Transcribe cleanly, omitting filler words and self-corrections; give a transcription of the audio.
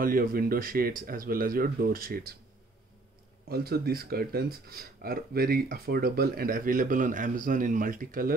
All your window shades as well as your door shades. Also, these curtains are very affordable and available on Amazon in multicolor.